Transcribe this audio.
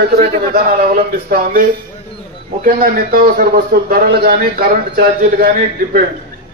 వ్యతిరేక విధానాలు అవలంబిస్తా ఉంది. ముఖ్యంగా నిత్యావసర వస్తువుల ధరలు కానీ, కరెంటు ఛార్జీలు కానీ,